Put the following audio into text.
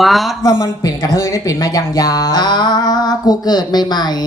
วัติว่ามันเป๋นกะเทยนี่เป๋นมาอย่างยาย กูเกิดใหม่